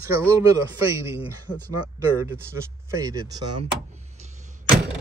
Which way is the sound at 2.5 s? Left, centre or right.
Centre.